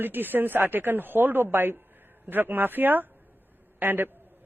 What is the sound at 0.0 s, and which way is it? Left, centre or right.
Speech, right.